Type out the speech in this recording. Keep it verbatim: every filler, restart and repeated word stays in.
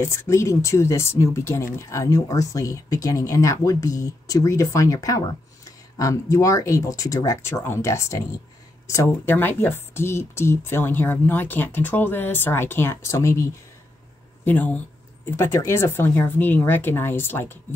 It's leading to this new beginning, a new earthly beginning, and that would be to redefine your power. Um, you are able to direct your own destiny. So there might be a deep, deep feeling here of, no, I can't control this, or I can't. So maybe, you know, but there is a feeling here of needing recognized, like